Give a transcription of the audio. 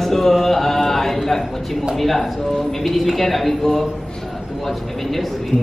So I like watching movie lah. So maybe this weekend I will go to watch Avengers.